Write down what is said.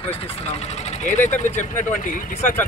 ప్రశ్నిస్తున్నాం. ఏదైతే మీరు చెప్పినటువంటి దిశ.